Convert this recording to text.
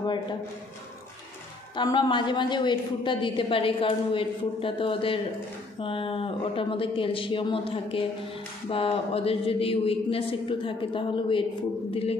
খাবারটা। তো আমরা মাঝে মাঝে ওয়েট ফুডটা দিতে পারি, কারণ ওয়েট ফুডটা তো ওদের ওটার মধ্যে ক্যালসিয়ামও থাকে, বা ওদের যদি উইকনেস একটু থাকে তাহলে ওয়েট ফুড দিলে।